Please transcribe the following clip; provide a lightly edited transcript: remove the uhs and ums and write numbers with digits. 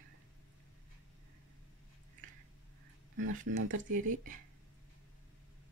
أنا في النظر ديالي.